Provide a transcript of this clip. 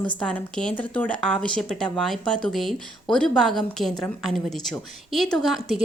സംസ്ഥാനം കേന്ദ്രത്തോട് ആവശ്യപ്പെട്ട വായ്പാ തുകയിൽ ഒരു ഭാഗം കേന്ദ്രം അനുവദിച്ചു. ഈ തുക.